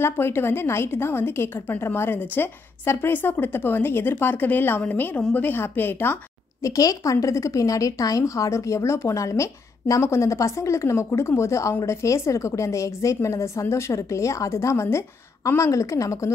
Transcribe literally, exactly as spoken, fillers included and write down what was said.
எல்லாம் போயிட்டு வந்து நைட்டு தான் வந்து கேக் கட் பண்ணுற மாதிரி இருந்துச்சு. சர்ப்ரைஸாக கொடுத்தப்போ வந்து எதிர்பார்க்கவே இல்லை, அவனுமே ரொம்பவே ஹாப்பி ஆகிட்டான். இந்த கேக் பண்ணுறதுக்கு பின்னாடி time, hard work எவ்வளோ போனாலுமே நமக்கு வந்து அந்த பசங்களுக்கு நம்ம கொடுக்கும்போது அவங்களோட ஃபேஸில் இருக்கக்கூடிய அந்த எக்ஸைட்மெண்ட், அந்த சந்தோஷம் இருக்கு இல்லையா, அதுதான் வந்து அம்மாங்களுக்கு நமக்கு வந்து.